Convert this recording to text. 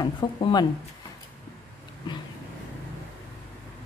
Hạnh phúc của mình.